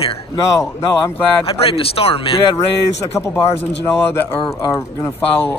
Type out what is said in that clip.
Here. No, I'm glad. I braved a storm, man. We had raised a couple bars in Genoa that are going to follow.